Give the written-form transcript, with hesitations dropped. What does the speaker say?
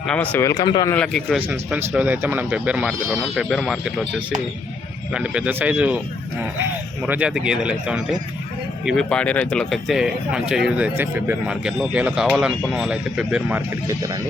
నమస్తే, welcome to Anu Lucky Creations. Friends, రోజు అయితే మనం పెబ్బేరు మార్కెట్లో ఉన్నాం. పెబ్బేరు మార్కెట్లో వచ్చేసి ఇలాంటి పెద్ద సైజు ముర్రాజాతి గేదెలు అయితే ఉంటాయి. ఇవి పాడి రైతులకైతే మంచిగా యూజ్ అయితే పెబ్బేరు మార్కెట్లో. ఒకవేళ కావాలనుకున్న వాళ్ళైతే పెబ్బేరు మార్కెట్కి అయితే రండి.